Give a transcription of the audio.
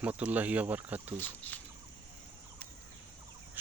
রহমতুল্লাহি বারকাতু।